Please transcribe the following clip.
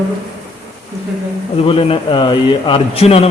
അതുപോലെ തന്നെ ഈ അർജുനാണ്.